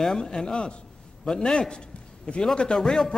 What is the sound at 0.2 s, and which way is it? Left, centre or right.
A man's voice, centre.